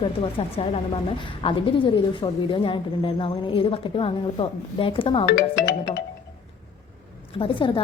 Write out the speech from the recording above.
എടുത്ത് കുറച്ച് അച്ചാറിടാന്ന് പറഞ്ഞ് അതിന്റെ ഒരു ചെറിയൊരു ഷോർട്ട് വീഡിയോ ഞാൻ ഇട്ടിട്ടുണ്ടായിരുന്നു. അങ്ങനെ ഈ ഒരു ബക്കറ്റ് വാങ്ങാൻ ഞങ്ങൾ ബാക്കത്തെ മാവ് പറിച്ചതായിരുന്നു കേട്ടോ. അപ്പോൾ അത്.